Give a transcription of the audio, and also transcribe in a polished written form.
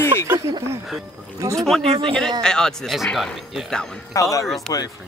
Which one do you think it is? Oh, it's this one. It's got to be. Yeah. It's that one. Color is different.